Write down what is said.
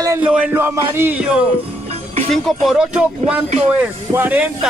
En lo amarillo. 5 por 8, ¿cuánto es? 40.